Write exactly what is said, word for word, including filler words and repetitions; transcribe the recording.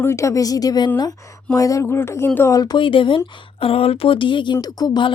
গুঁড়িটা বেশি দেবেন না, ময়দার গুঁড়োটা কিন্তু অল্পই দেবেন। আর অল্প দিয়ে কিন্তু খুব ভালো।